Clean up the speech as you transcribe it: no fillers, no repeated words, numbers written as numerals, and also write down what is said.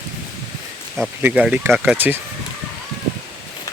आपली गाडी काकाची.